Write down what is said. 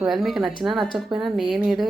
ఒకవేళ మీకు నచ్చినా నచ్చకపోయినా నేను ఏదో.